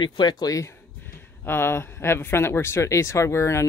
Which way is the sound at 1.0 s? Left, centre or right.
Left.